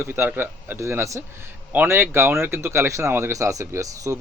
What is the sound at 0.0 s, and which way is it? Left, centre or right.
Speech, right.